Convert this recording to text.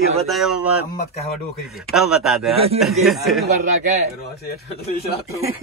बताइए बाबा। हम मत कहवा डोकरी के। अब बता दे यार। भर रखा है।